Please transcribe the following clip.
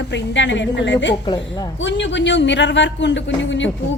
Print ആണ് വരുന്നുള്ളത്. പൂക്കള് അല്ലേ? കുഞ്ഞു കുഞ്ഞു മിറർ വർക്ക് ഉണ്ട്, കുഞ്ഞു കുഞ്ഞു.